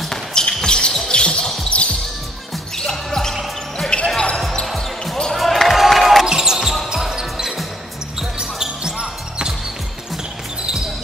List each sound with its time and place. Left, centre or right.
0.3 s basketball bounce: centre
1.7 s music: left
2.9 s basketball bounce: centre
4.7 s basketball bounce: centre
6.2 s basketball bounce: centre